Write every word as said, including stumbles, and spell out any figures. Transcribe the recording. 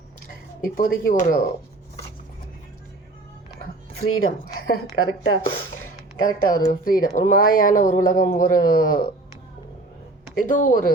இப்போதைக்கு ஒரு ஃப்ரீடம், கரெக்டாக கரெக்டாக ஒரு ஃப்ரீடம், ஒரு மாயான ஒரு உலகம், ஒரு ஏதோ ஒரு.